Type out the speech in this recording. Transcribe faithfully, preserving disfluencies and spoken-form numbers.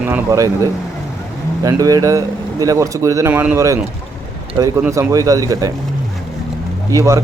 എന്നാണ് പറയുന്നത്. രണ്ടുപേരുടെ നില കുറച്ച് ഗുരുതരമാണെന്ന് പറയുന്നു. അവർക്കൊന്നും സംഭവിക്കാതിരിക്കട്ടെ. ഈ വർക്ക്.